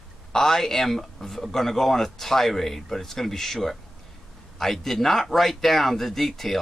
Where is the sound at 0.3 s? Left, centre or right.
Centre.